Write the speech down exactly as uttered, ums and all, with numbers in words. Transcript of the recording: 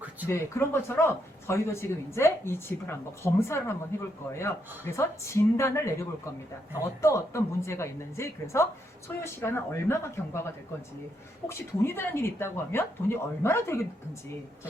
네, 그런 것처럼 저희도 지금 이제 이 집을 한번 검사를 한번 해볼 거예요. 그래서 진단을 내려볼 겁니다. 네. 어떤 어떤 문제가 있는지, 그래서 소요 시간은 얼마가 경과가 될 건지, 혹시 돈이 드는 일이 있다고 하면 돈이 얼마나 들는지.